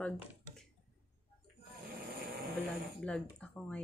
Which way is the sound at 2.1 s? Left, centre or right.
Right.